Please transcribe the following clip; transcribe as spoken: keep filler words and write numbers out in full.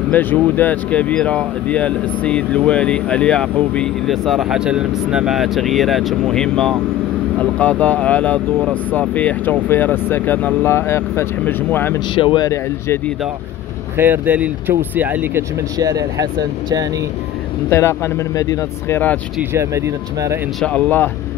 مجهودات كبيرة ديال السيد الوالي اليعقوبي اللي صراحة لمسنا مع تغييرات مهمة، القضاء على دور الصفيح، توفير السكن اللائق، فتح مجموعة من الشوارع الجديدة، خير دليل التوسعة اللي كتشمل شارع الحسن الثاني انطلاقا من مدينة الصخيرات في اتجاه مدينة تمارة إن شاء الله.